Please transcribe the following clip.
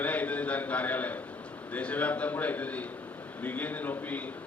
అవుతుంది దాని కార్యాలయం, దేశవ్యాప్తంగా కూడా అవుతుంది. మీకేంది నొప్పి?